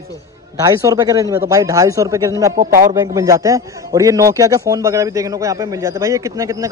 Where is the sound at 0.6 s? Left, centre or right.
Centre.